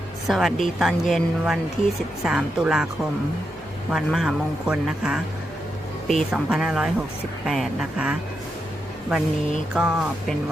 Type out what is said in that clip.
สวัสดีตอนเย็นวันที่ 13 ตุลาคม วันมหามงคลนะคะ ปี 2568 นะคะ วันนี้ก็เป็น